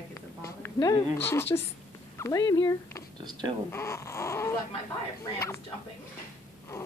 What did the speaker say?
No, she's just laying here. Just chilling. She's like, my diaphragm's jumping.